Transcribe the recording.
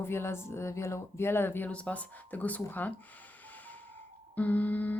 Wielu z Was tego słucha.